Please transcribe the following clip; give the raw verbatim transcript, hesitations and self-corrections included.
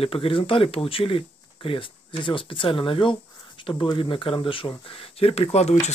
По горизонтали получили крест. Здесь я его специально навел, чтобы было видно карандашом. Теперь прикладываю.